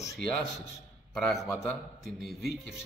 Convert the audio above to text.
Παρουσιάσεις πράγματα, την ειδίκευση.